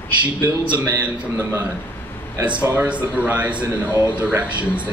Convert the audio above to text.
She builds a man from the mud. As far as the horizon in all directions.